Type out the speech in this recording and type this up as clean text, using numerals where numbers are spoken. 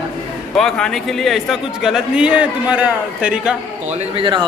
हवा खाने के लिए ऐसा कुछ गलत नहीं है तुम्हारा तरीका? कॉलेज में जरा।